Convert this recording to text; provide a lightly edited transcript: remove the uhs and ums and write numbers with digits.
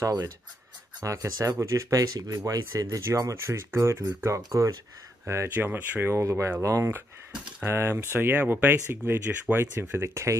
Solid. Like I said, we're just basically waiting. The geometry is good. We've got good geometry all the way along. So yeah, we're basically just waiting for the